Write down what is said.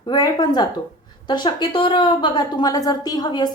वेळ पण जातो. तर शक्यतोवर बघा, तुम्हाला जर ती हवी असेल.